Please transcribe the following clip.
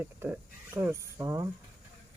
De dursun.